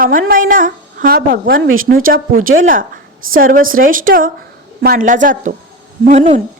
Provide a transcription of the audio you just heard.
श्रावण महिना हा भगवान विष्णूच्या पूजेला सर्वश्रेष्ठ मानला जातो, म्हणून.